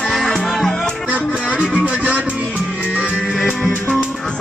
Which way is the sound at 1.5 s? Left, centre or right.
Right.